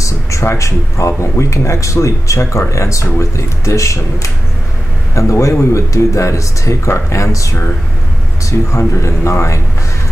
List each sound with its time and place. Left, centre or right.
0.0 s speech: left